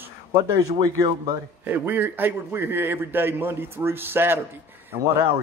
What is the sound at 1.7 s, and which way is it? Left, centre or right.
A man's voice, right.